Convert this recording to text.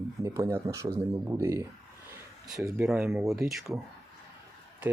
Непонятно, що з ними буде. І все, збираємо водичку.